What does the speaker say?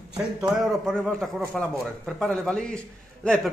100 euro per ogni volta che uno fa l'amore. Prepara le valigie, lei per